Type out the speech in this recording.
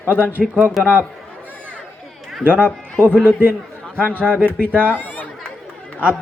প্রধান শিক্ষক জনাব কফিল উদ্দিন খান সাহেবের পিতা।